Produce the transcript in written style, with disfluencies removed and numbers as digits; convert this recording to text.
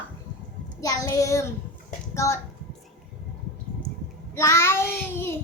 อย่าลืม กด ไลค์